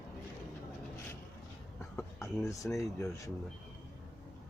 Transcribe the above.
Annesine gidiyor şimdi.